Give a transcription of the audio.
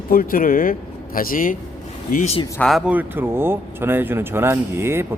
볼트를 다시 24V로 전환해주는 전환기.